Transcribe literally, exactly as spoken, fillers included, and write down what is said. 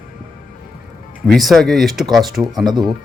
ವೀಸಾಗೆ ಎಷ್ಟು ಕಾಸ್ಟು ಅನ್ನೋದು.